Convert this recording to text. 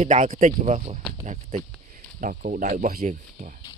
ដើរខ្ទេចបាទដើរខ្ទេចដល់គោលដៅរបស់យើងបាទ។